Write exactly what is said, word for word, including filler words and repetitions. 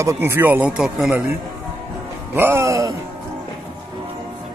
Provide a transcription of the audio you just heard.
Com violão tocando ali. Lá.